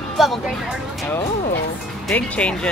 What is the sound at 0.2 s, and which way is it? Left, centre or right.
Music, centre.